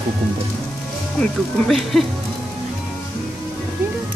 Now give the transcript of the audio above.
Cucumber. Un cucumber.